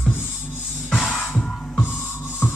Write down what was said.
(no speech)